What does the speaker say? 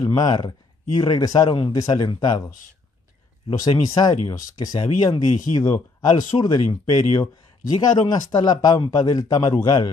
Mar y regresaron desalentados. Los emisarios que se habían dirigido al sur del imperio llegaron hasta la pampa del Tamarugal.